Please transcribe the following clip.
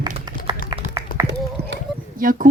Яку